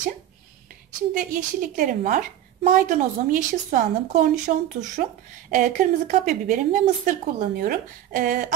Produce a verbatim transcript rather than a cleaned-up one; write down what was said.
Şimdi yeşilliklerim var. Maydanozum, yeşil soğanım, kornişon turşum, kırmızı kapya biberim ve mısır kullanıyorum.